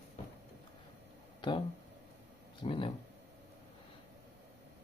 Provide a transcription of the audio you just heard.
Та змінив.